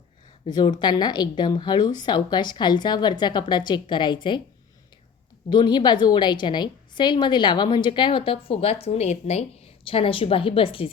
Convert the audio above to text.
जोडताना एकदम हळू सावकाश खालचा वरचा कपडा चेक करायचा आहे. दोन्ही बाजू ओढायच्या नाही. सेलमध्ये लावा म्हणजे काय होतं, फुगा चून येत नाही, छान अशी बाही बसली.